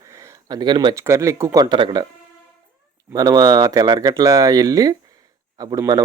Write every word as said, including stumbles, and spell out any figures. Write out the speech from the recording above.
అందుకని మత్స్యకారులు ఎక్కువ కొంటారు అక్కడ. మనం ఆ తెల్లారిగట్ల వెళ్ళి అప్పుడు మనం.